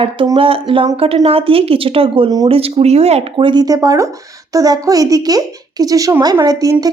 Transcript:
আর তোমরা লঙ্কাটা না দিয়ে কিছুটা গোলমরিচ গুঁড়িও অ্যাড করে দিতে পারো। তো দেখো এদিকে কিছু সময় মানে 3 থেকে